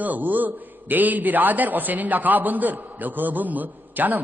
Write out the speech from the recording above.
Yahu. Değil birader, o senin lakabındır. Lakabın mı? Canım.